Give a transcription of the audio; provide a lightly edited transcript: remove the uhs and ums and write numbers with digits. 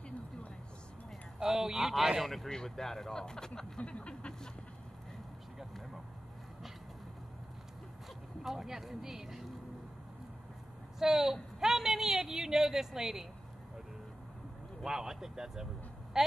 Didn't do it, I swear. Oh, you did. I don't agree with that at all. She got the memo. Oh, yes, indeed. So, how many of you know this lady? I do. Wow, I think that's everyone.